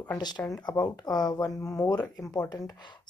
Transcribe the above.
Understand about one more important